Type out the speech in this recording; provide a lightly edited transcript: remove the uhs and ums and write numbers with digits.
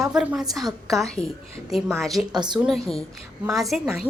त्यावर माझा हक्क आहे. ते माझे असूनही माझे नाही.